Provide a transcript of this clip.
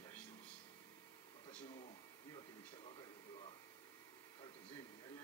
待してます。私もいわきに来たばかりの頃は彼と随分やり合い。